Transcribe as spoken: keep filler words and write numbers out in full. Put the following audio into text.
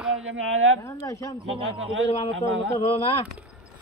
جميع العالم.